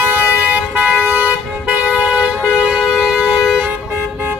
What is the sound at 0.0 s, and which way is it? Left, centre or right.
Vehicle, right.